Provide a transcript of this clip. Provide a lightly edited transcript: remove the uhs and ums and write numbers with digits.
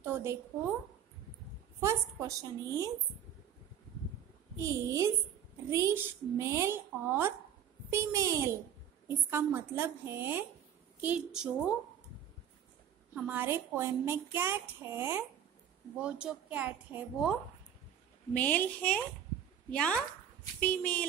तो देखो, first question is Rish male or female? इसका मतलब है कि जो हमारे पोएम में कैट है, वो जो कैट है वो मेल है या फीमेल।